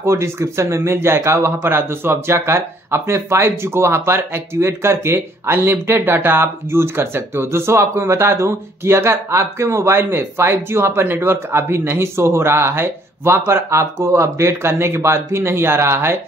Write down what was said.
आपको डिस्क्रिप्शन में मिल जाएगा। वहां पर आप दोस्तों आप जाकर अपने 5G को वहां पर एक्टिवेट करके अनलिमिटेड डाटा आप यूज कर सकते हो। दोस्तों आपको मैं बता दूं कि अगर आपके मोबाइल में 5G वहां पर नेटवर्क अभी नहीं शो हो रहा है, वहां पर आपको अपडेट करने के बाद भी नहीं आ रहा है,